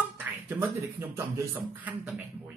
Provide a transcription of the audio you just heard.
តែចំណុចនេះដែលខ្ញុំចង់និយាយសំខាន់តែនេះមួយ។